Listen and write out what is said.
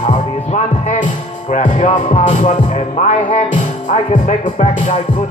How this one hand, grab your password and my hand. I can make a backside good.